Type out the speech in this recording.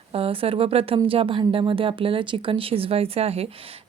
सर्वप्रथम ज्या भांड्यामध्ये आपल्याला चिकन शिजवायचे आहे.